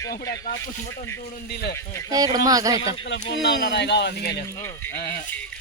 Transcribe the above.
कोंबड्या कापून मटण तोडून दिलं. हे इकडं माग आहे. मालकाला फोन लावला नाही गावात गेल्या.